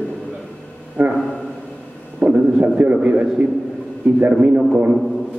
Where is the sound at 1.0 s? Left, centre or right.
Right.